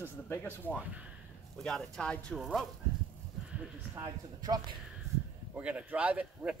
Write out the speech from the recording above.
This is the biggest one. We got it tied to a rope, which is tied to the truck. We're gonna drive it, rip